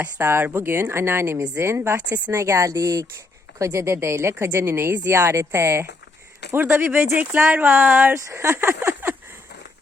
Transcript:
Arkadaşlar, bugün anneannemizin bahçesine geldik. Koca dede ile koca nineyi ziyarete. Burada bir böcekler var.